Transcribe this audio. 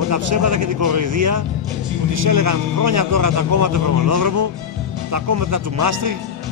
Τα ψέματα και την κοροϊδία που τις έλεγαν χρόνια τώρα τα κόμματα του βρωμονόδρομου, τα κόμματα του Μάστριχτ.